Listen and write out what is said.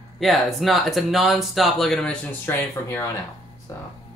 Yeah, it's a non-stop LEGO Dimensions train from here on out. So.